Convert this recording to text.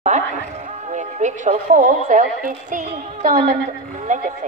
Back with Rachel Hall's LKC Diamond Legacy.